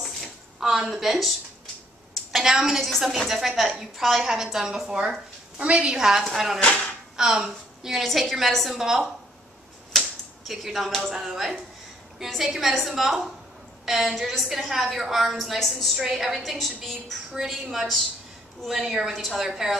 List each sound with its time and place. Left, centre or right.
0.0 s a sound: centre
2.3 s a woman's voice: centre
5.6 s a woman's voice: right
8.0 s a woman's voice: centre
9.9 s a sound: centre
11.1 s a woman's voice: centre